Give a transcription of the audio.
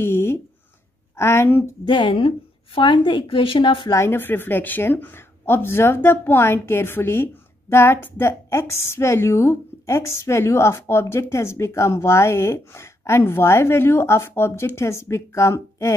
And then find the equation of line of reflection. Observe the point carefully that the x value of object has become y and y value of object has become.